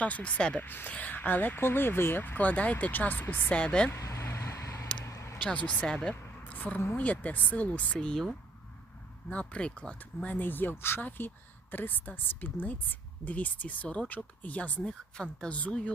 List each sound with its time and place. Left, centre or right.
0.0 s speech: left
0.6 s speech: left
3.5 s speech: left
3.9 s a sound: left
5.0 s vehicle: left
5.4 s speech: left
6.4 s a sound: left
6.9 s speech: left
7.9 s speech: centre
9.3 s speech: left
10.2 s speech: left
11.7 s speech: left
14.8 s speech: centre